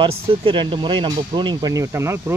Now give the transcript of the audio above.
வருஷத்துக்கு 2 முறை நம்ம ப்ரூனிங் பண்ணி விட்டோம்னால்.